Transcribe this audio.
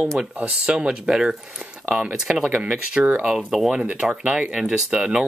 much better. It's kind of like a mixture of the one in the Dark Knight and just the normal.